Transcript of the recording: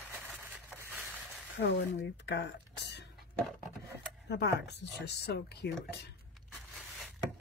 Oh, and we've got the box is just so cute.